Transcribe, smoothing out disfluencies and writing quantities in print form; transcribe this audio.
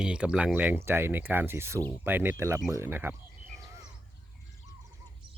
มีกำลังแรงใจในการสิสู้ไปในแต่ละมื้อนะครับ